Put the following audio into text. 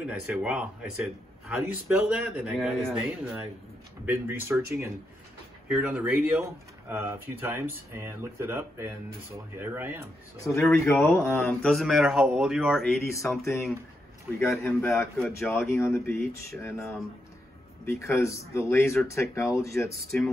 And I said, wow. I said, how do you spell that? And I got his name, and I've been researching and heard it on the radio a few times and looked it up, and so here I am. So there we go. Doesn't matter how old you are, 80 something. We got him back jogging on the beach, and because the laser technology that stimulates.